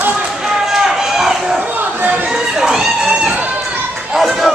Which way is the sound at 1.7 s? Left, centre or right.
Right.